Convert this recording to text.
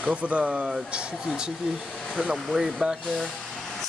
Go for the cheeky, cheeky, putting them way back there.